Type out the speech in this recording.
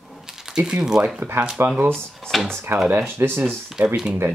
If you've liked the past bundles since Kaladesh, this is everything that